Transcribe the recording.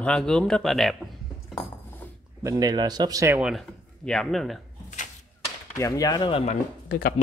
Hoa gướm rất là đẹp. Bình này là shop sale rồi nè, giảm rồi nè, giảm giá rất là mạnh. Cái cặp.